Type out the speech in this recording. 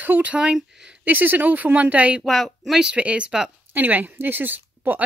Haul time. This isn't all from one day. Well, most of it is, but anyway, this is what